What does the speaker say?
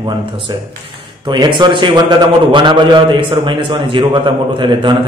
1 થશે. તો એક્સ વર્ગ છે 1 કરતા મોટું, 1 આ બાજુ આવે તો એક્સ વર્ગ માઇનસ 1 0 કરતા મોટું થાય એટલે ધન.